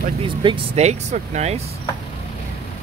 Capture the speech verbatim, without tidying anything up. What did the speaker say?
Like these big steaks look nice.